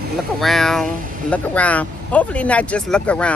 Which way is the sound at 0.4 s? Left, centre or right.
Centre.